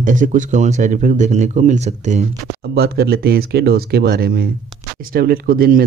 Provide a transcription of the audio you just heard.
ऐसे कुछ common side effect देखने को मिल सकते हैं। अब बात कर लेते हैं इसके डोज के बारे में। इस टैबलेट को दिन में